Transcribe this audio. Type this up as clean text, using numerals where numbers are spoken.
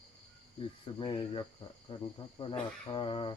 อิสเม ยักขะคันธัพพะนาคา